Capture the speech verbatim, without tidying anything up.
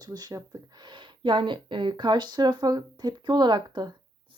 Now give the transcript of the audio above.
Açılış yaptık. Yani e, karşı tarafa tepki olarak da.